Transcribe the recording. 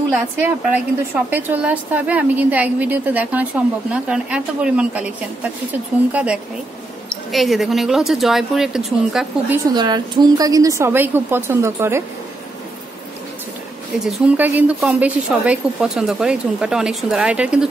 আছে, আপনারা কিন্তু শপে চলে আসতে হবে। আমি কিন্তু এক ভিডিওতে দেখানো সম্ভব না, কারণ এত পরিমাণ কালেকশন। তার কিছু ঝুমকা দেখাই। এই যে দেখুন, এগুলো হচ্ছে জয়পুরের একটা ঝুমকা, খুবই সুন্দর। আর ঝুমকা কিন্তু সবাই খুব পছন্দ করে। এই যে ঝুমকা কিন্তু কম বেশি সবাই খুব পছন্দ করে। এই ঝুমকাটা অনেক সুন্দর। আর এটার কিন্তু